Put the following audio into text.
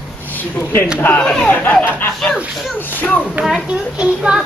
骗他。咻咻咻！ One, two, three, four.